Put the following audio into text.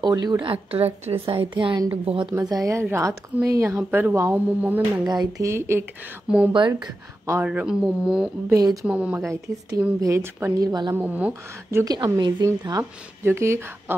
Ollywood actor actress आए थे and बहुत मज़ा आया। रात को मैं यहाँ पर वाओ मोमो में मंगाई थी एक मोबर्ग और मोमो, वेज मोमो मंगाई थी, स्टीम वेज पनीर वाला मोमो, जो कि अमेजिंग था, जो कि